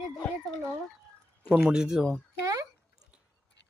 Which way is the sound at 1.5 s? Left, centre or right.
Centre.